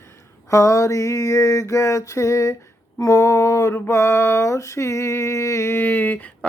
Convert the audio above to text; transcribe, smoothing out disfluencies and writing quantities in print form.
হারিয়ে গেছে মোর বাঁশি।